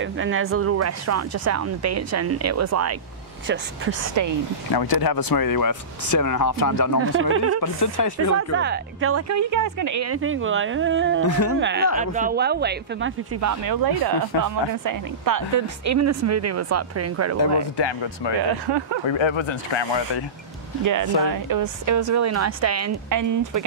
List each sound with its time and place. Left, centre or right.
0.0 s speech: right
4.1 s speech: right
4.7 s speech: left
7.0 s a woman's voice: right
7.6 s speech: left
8.4 s a woman's voice: right
11.2 s speech: left
11.6 s speech: centre
17.7 s speech: left
18.7 s speech: right
19.0 s speech: left
20.8 s speech: right